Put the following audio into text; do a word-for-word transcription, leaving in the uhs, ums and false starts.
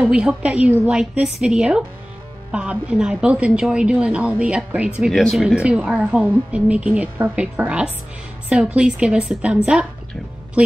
We hope that you like this video. Bob and I both enjoy doing all the upgrades we've been doing Yes, we do. to our home and making it perfect for us. So please give us a thumbs up. Yep.